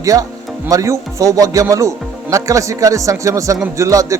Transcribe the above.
మరియు సౌభాగ్యములు నక్కల షికారి సంక్షేమ సంఘం జిల్లా అధ్యక్షులు.